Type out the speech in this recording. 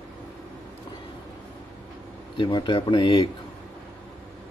તે માટે આપણે એક